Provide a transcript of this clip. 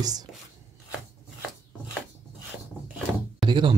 بعد كده.